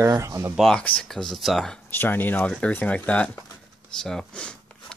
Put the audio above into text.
On the box because it's shiny and everything like that. So.